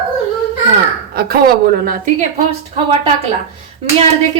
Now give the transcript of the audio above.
हा, खवा बोलो ना. ठीक आहे, फर्स्ट खवा टाकला मी अर्धे.